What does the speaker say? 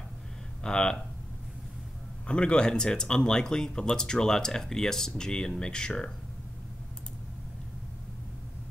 I'm going to go ahead and say it's unlikely, but let's drill out to FBDSG and make sure.